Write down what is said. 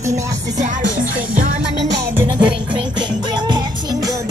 Necessary. 열맞는 애들은 cream cream cream. 네 옆에 친구.